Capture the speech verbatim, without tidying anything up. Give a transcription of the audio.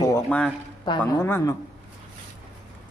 ผล่ออกมาฝั่งโน้นมั่งเนาะ